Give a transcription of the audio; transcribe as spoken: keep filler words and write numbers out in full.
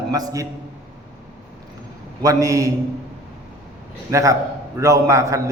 มัสยิด วันนี้ นะครับ เรามาคัด